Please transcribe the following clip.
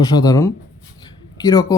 অসাধারণ। কীরকম।